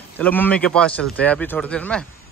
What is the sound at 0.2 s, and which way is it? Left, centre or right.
Speech, centre.